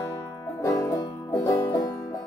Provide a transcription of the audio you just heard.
(no speech)